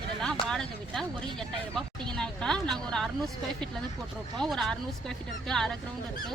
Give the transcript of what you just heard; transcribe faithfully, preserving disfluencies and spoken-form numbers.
விடலாம். வாடகை விட்டால் ஒரு எட்டாயிரம் ரூபாய். பார்த்தீங்கன்னாக்கா நாங்கள் ஒரு அறுநூறு ஸ்கொயர் ஃபீட்லேருந்து போட்டிருக்கோம். ஒரு அறுநூறு ஸ்கொயர் ஃபீட் இருக்குது, அரை கிரவுண்ட் இருக்குது.